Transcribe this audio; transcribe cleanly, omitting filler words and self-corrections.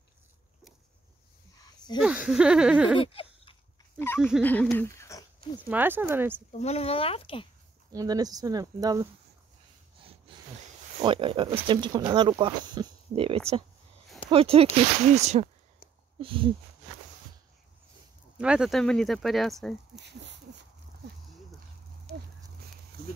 Смачно, Денис? У мене малатки. Денису сьогодні дали. Ой, ой, ой, ось тим вона на руках. Дивиться. Ой, той який квічу. Давайте той мені те порясає.